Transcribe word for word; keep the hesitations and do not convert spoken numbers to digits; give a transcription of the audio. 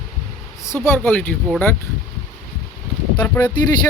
Super কোয়ালিটির product. তারপরে তিরিশের।